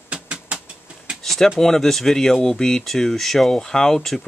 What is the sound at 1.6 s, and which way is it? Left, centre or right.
Speech, centre.